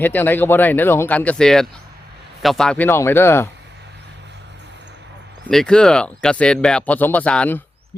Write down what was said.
เฮ็ดจังไดก็บ่ได้ในเรื่องของการเกษตร ก็ฝากพี่น้องไว้เด้อ นี่คือเกษตรแบบผสมผสาน